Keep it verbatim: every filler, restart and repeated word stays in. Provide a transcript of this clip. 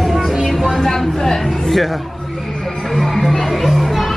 So you're going down first? Yeah.